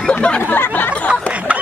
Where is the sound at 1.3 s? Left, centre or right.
Right.